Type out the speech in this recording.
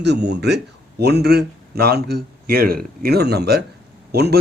3147. இன்னொரு நம்பர் 9.